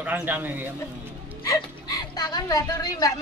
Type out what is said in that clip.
Kancane iki. Takon baturi Mbak.